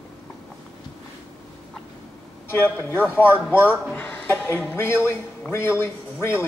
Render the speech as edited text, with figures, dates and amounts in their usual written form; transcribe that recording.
And your hard work at a really, really, really